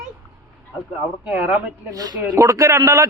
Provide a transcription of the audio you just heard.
അവിടെ കേറാൻ പറ്റില്ല, നിങ്ങൾ കേറി. കൊടുക്ക രണ്ടാളാ.